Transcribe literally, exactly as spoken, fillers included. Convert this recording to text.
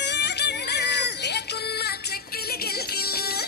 లేకున్నా చెక్కిలి గిల్గిల్.